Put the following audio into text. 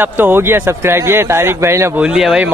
अब तो हो गया सब्सक्राइब, ये तारिक भाई ने बोल दिया भाई।